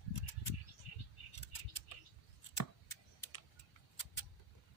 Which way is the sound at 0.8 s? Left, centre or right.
Left.